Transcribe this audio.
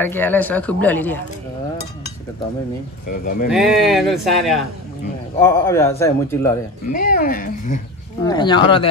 ကဲလဲၣ် စၢခုဘျၢၣ်လံဒံး။ စကတီၤမ့ၢ်မံၤ န့ၣ် ကစၢ်ဒၣ် အီၣ်ယၤစဲမူကလီၤဒံး။ ညါအီၣ်ထီၣ်သဲ။